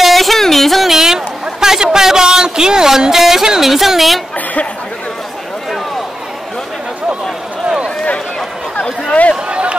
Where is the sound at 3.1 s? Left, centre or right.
Centre.